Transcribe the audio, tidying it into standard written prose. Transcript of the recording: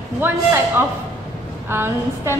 One type of stem.